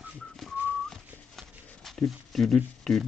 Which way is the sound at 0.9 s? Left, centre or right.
Centre.